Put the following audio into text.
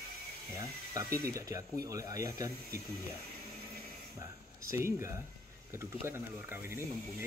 ya, tapi tidak diakui oleh ayah dan ibunya. Nah, sehingga kedudukan anak luar kawin ini mempunyai